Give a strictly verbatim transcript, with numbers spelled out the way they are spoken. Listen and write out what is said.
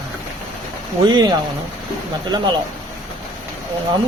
ဝေးနေတာပေါ့နော်ဒီမှာတစ်လက်မလောက်ဟိုငါးမှု။